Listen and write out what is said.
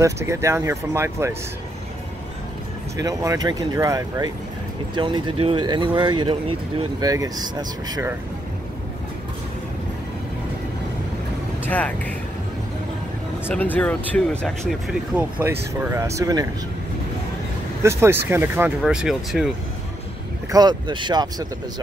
Lyft to get down here from my place. Because we don't want to drink and drive, right? You don't need to do it anywhere. You don't need to do it in Vegas, that's for sure. TAC 702 is actually a pretty cool place for souvenirs. This place is kind of controversial too. They call it the shops at the Bazaar.